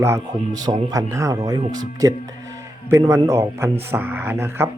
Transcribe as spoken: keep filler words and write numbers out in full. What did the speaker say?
ลาคม สองพันห้าร้อยหกสิบเจ็ด เป็นวันออกพรรษานะครับ